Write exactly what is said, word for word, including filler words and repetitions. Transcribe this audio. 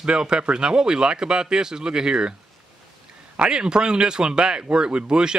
Bell peppers. Now what we like about this is, look at here. I didn't prune this one back where it would bush.